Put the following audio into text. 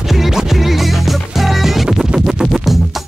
Keep the pain.